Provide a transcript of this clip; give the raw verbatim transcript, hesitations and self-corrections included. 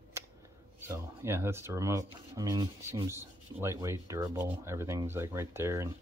So yeah, that's the remote. I mean, it seems lightweight, durable. Everything's like right there, and